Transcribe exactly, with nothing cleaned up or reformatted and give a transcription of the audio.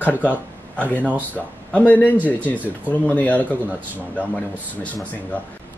軽く揚げ直すか。あんまりレンジでチンすると衣がね、柔らかくなってしまうので、あんまりおすすめしませんが。